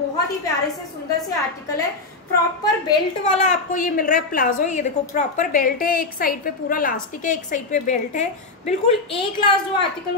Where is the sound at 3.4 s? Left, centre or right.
Left.